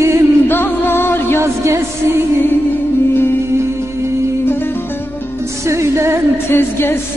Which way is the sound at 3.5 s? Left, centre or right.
Right.